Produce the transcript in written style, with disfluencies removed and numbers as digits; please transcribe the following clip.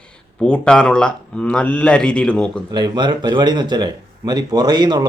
പൂട്ടാനുള്ള നല്ല രീതിയിൽ നോക്കുന്നു. അല്ല, ഇവന്മാരുടെ പരിപാടി എന്ന് വെച്ചാലേ ഇവന്മാർ ഈ പുറകിൽ നിന്നുള്ള.